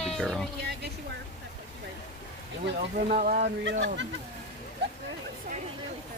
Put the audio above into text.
Girl. Yeah, I guess you were. That's what you were. Can we open them out loud and read them?